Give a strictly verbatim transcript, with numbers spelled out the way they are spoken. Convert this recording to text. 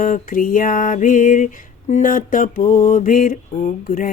क्रियाभिर्न तपोभिरुग्रैः.